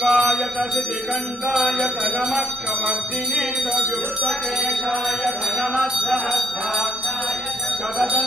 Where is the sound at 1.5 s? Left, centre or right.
Centre.